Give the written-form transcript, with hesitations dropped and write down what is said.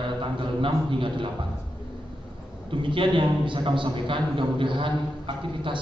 Tanggal 6 hingga 8. Demikian yang bisa kami sampaikan. Mudah-mudahan aktivitas.